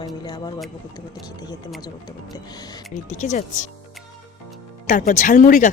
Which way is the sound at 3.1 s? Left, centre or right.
Left.